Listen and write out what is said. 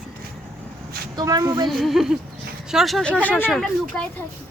তোমার মোবাইল। সর সর সর সর সর। আমরা লুকায় থাকি।